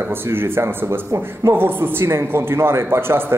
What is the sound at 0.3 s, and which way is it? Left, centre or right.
Speech, right.